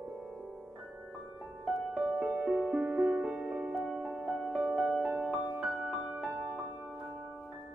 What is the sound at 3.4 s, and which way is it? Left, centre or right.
Music, right.